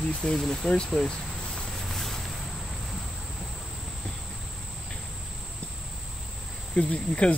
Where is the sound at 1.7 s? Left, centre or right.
Centre.